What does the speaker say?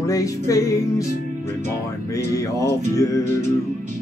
These things remind me of you.